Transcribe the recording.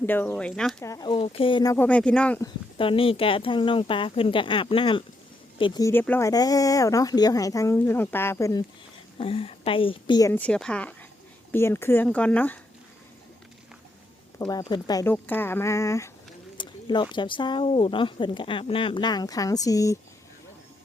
โดยเนาะก็โอเคเนาะพ่อแม่พี่น้อง ตอนนี้ก็ทางน้องปลาเพิ่นก็อาบน้ำเป็นที่เรียบร้อยแล้วเนาะเดี๋ยวให้ทางน้องปลาเพิ่น ไปเปลี่ยนเสื้อผ้าเปลี่ยนเครื่องก่อนเนาะ เพราะว่าเพิ่นไปโลกกามา รอบเช้าๆเนาะเพิ่นก็อาบน้ำล้างถังสี